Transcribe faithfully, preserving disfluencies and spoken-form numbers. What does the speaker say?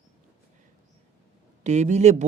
টেবিলে।